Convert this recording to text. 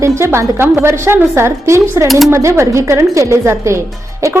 बांधकाम वर्षानुसार तीन श्रेणींमध्ये वर्गीकरण केले जाते.